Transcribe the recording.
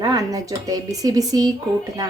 ಅನ್ನದ ಜೊತೆ ಬಿಸಿ ಬಿಸಿ ಕೂಟನ್ನ.